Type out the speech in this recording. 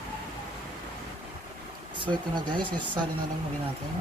So ito na guys, isasali na lang uli natin.